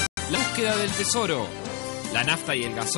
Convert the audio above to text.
La búsqueda del tesoro. La nafta y el gasoil.